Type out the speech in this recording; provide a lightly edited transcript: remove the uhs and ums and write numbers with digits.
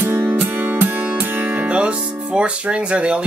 And those four strings are the only